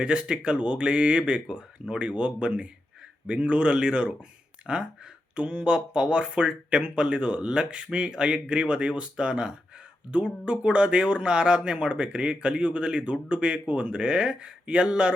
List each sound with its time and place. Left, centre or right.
0.0 s speech: right